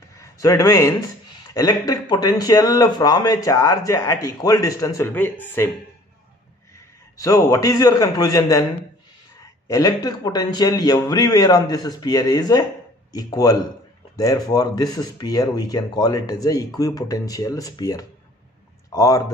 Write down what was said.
So it means electric potential from a charge at equal distance will be same. So what is your conclusion then? Electric potential everywhere on this sphere is equal. Therefore, this sphere we can call it as a equipotential sphere, or the